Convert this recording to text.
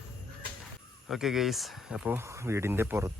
Okay guys, അപ്പോൾ വീടിന്റെ പുറത്ത്.